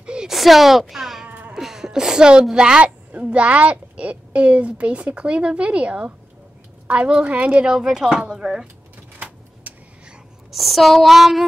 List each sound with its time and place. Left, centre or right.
0.0 s a sound: right
0.3 s a woman's voice: centre; by 2.8 s right
2.8 s a woman's voice: right
7.7 s speech: centre
9.2 s vehicle: right
10.5 s a sound: centre